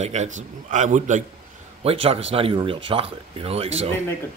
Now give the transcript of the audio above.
Like, I would like white chocolate's not even real chocolate, you know. Like so. They make a